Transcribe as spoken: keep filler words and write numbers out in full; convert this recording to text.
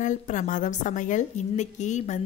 பிரமாதம் சமையல். இன்றைக்கி வந்து.